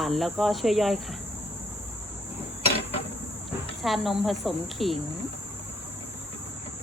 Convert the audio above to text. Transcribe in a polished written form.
านแล้วก็ช่วยย่อยค่ะ ชานมผสมขิง